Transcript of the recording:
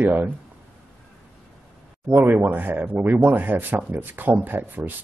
What do we want to have? Well, we want to have something that's compact for a